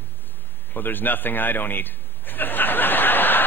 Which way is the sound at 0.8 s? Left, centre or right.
Left.